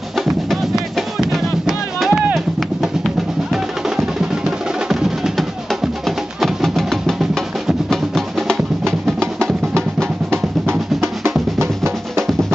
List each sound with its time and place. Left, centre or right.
0.2 s music: centre
11.0 s drum: right